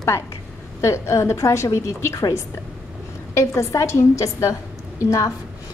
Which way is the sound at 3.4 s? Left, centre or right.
Left.